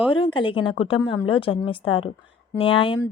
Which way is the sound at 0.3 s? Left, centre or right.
Left.